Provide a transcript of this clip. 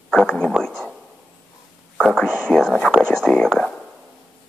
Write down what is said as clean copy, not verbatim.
Как не быть? Как исчезнуть в качестве эго?